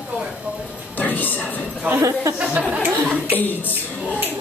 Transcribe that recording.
37. 38.